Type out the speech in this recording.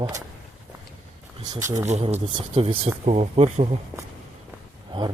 Пресвятая Богородиця, хто відсвяткував першого?